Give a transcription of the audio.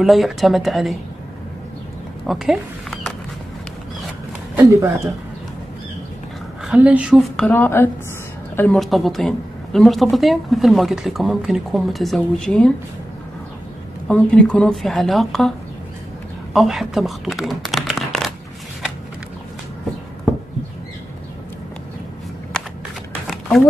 لا يعتمد عليه. Okay، اللي بعده خلينا نشوف قراءة المرتبطين. المرتبطين مثل ما قلت لكم ممكن يكونوا متزوجين، أو ممكن يكونون في علاقة، أو حتى مخطوبين. أول.